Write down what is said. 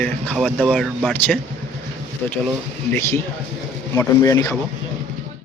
খাবার দাবার বাড়ছে, তো চলো দেখি, মটন বিরিয়ানি খাবো।